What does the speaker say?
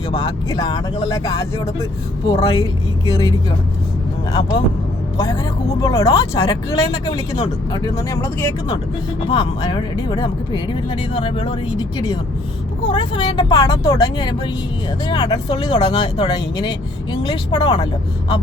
ബാക്കി ആണുങ്ങളെല്ലാം കാശ് കൊടുത്ത് പുറകിൽ ഈ കയറിയിരിക്കുകയാണ്. അപ്പം ഭയങ്കര കൂമ്പുള്ള എടാ ചരക്കുകളെന്നൊക്കെ വിളിക്കുന്നുണ്ട് അവിടെ ഇരുന്നുകൊണ്ട് നമ്മളത് കേൾക്കുന്നുണ്ട്. അപ്പോൾ അമ്മ എടി ഇവിടെ നമുക്ക് പേടി വരുന്നടി എന്ന് പറയുമ്പോൾ പറയും ഇരിക്കടി എന്ന്. അപ്പോൾ കുറേ സമയം എന്റെ പടം തുടങ്ങി വരുമ്പോൾ ഈ അത് അഡൽട്സ് തുടങ്ങി ഇങ്ങനെ ഇംഗ്ലീഷ് പടമാണല്ലോ. അപ്പോൾ.